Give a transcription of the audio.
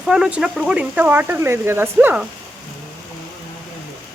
తుఫాన్ వచ్చినప్పుడు కూడా ఇంత వాటర్ లేదు కదా అసలు.